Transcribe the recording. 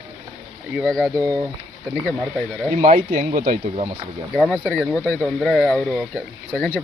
ಇವಾಗ ಅದು ತನಿಖೆ ಮಾಡ್ತಾ ಇದ್ದಾರೆ. ಈ ಮಾಹಿತಿ ಹೆಂಗ್ ಗೊತ್ತಾಯ್ತು ಗ್ರಾಮಸ್ಥರಿಗೆ? ಗ್ರಾಮಸ್ಥರಿಗೆ ಹೆಂಗೆ ಗೊತ್ತಾಯಿತು ಅಂದರೆ, ಅವರು ಸೆಕೆಂಡ್ ಶಿಫ್ಟ್.